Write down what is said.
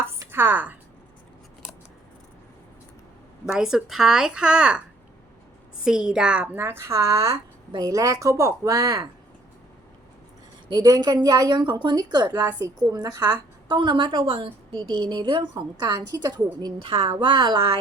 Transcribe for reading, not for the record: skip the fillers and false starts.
ค่ะ ใบสุดท้ายค่ะ สี่ดาบนะคะ ใบแรกเขาบอกว่า ในเดือนกันยายนของคนที่เกิดราศีกุมนะคะ ต้องระมัดระวังดีๆ ในเรื่องของการที่จะถูกนินทาว่าร้าย